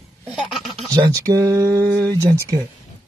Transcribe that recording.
Жанчка, Жанчка.